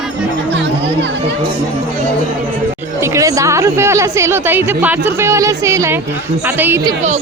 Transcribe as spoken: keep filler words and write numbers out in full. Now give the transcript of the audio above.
तिकडे दहा रुपयेवाला सेल होता, इथे पाच रुपयेवाला सेल आहे. आता इथे.